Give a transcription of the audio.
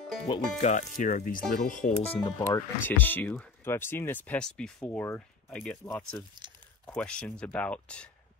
What we've got here are these little holes in the bark tissue. So I've seen this pest before. I get lots of questions about